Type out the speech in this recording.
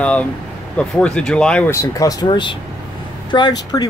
The 4th of July with some customers. Drives pretty